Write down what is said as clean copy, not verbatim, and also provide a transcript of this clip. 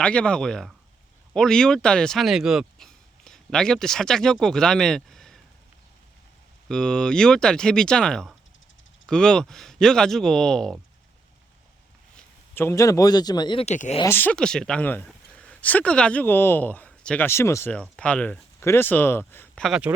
낙엽하고요. 올 2월달에 산에 그 낙엽도 살짝 엮고 그 다음에 그 2월달에 퇴비 있잖아요. 그거 여가지고 조금 전에 보여드렸지만 이렇게 계속 섞었어요. 땅을 섞어 가지고 제가 심었어요, 파를. 그래서 파가.